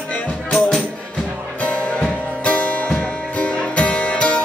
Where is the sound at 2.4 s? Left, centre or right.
Left.